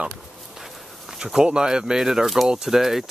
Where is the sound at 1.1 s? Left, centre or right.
Centre.